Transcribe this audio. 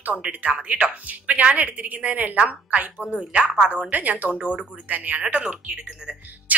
തൊണ്ടെടുത്താൽ മതി കേട്ടോ. ഇപ്പൊ ഞാൻ എടുത്തിരിക്കുന്നതിനെല്ലാം കയ്പൊന്നുമില്ല, അപ്പൊ അതുകൊണ്ട് ഞാൻ തൊണ്ടോട് കൂടി തന്നെയാണ് കേട്ടോ നുറുക്കിയെടുക്കുന്നത്.